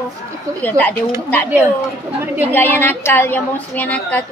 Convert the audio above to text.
Yang tak ada, tak ada. Tinggal yang nakal, yang bongsu yang nakal tu.